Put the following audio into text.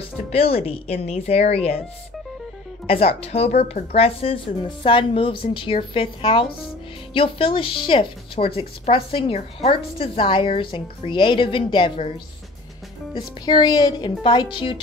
Stability in these areas. As October progresses and the sun moves into your fifth house, you'll feel a shift towards expressing your heart's desires and creative endeavors. This period invites you